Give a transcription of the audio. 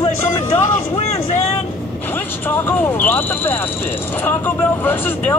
So McDonald's wins, and which taco will rot the fastest? Taco Bell versus Del.